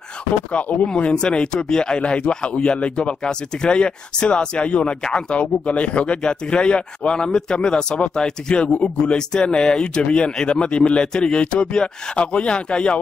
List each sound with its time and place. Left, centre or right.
0.5 s speech: left
0.9 s speech: left